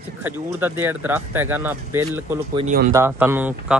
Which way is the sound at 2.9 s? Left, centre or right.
Centre.